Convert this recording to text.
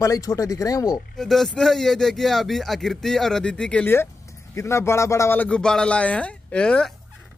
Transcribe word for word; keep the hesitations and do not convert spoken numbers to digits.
भले ही छोटे दिख रहे हैं वो। तो दोस्तों ये देखिए अभी आकृति और अदिति के लिए कितना बड़ा बड़ा वाला गुब्बारा लाए हैं। ए।